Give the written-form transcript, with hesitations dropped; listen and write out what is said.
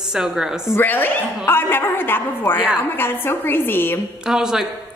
So gross. Really? Mm-hmm. Oh, I've never heard that before. Yeah. Oh my God, it's so crazy. I was like,